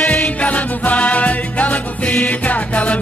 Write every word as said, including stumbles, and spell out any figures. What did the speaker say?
Calango vai, calango fica, calango.